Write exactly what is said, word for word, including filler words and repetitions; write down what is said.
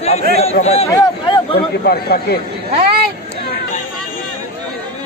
Africa প্রবাসী goalkeeper Shakil.